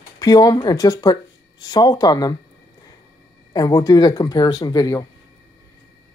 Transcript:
Peel them and just put salt on them, and we'll do the comparison video.